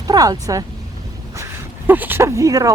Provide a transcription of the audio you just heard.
Pralce. Jeszcze wirą.